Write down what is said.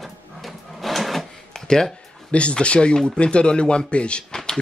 Okay, this is to show you we printed only one page.